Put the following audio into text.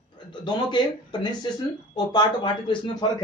दोनों के प्रोनाउंसिएशन और part of articulation में फर्क।